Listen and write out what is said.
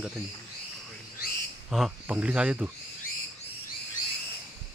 Katanya. Ah, panggil saja tuh.